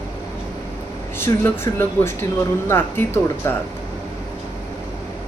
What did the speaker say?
क्षुल्लक क्षुल्लक गोष्टींवरून नाती तोडतात.